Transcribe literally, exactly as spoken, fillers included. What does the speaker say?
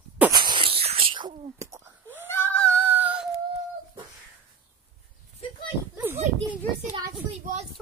No! Look like, look how dangerous it actually was.